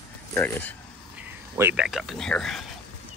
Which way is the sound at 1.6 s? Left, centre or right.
Centre.